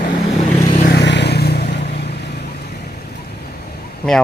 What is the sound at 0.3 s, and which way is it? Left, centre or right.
Vehicle, left.